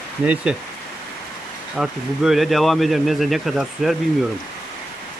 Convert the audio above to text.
Neyse. Artık bu böyle devam eder. Ne kadar sürer bilmiyorum.